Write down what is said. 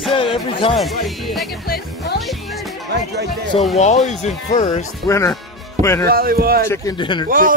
Said every time. Second place, Wally. So Wally's in first. Winner, winner. Wally won. Chicken dinner. Wally.